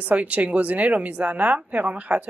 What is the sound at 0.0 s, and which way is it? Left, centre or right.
Speech, right.